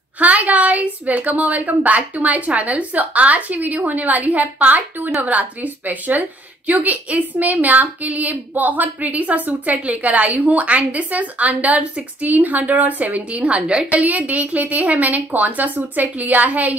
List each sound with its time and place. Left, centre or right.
0.2 s a woman's voice: right
13.8 s a woman's voice: right